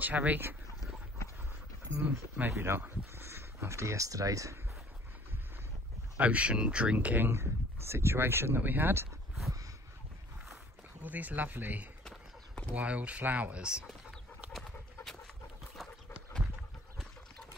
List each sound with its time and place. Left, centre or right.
0.0 s speech: right
2.0 s speech: right
2.5 s speech: right
6.1 s speech: right
11.0 s speech: right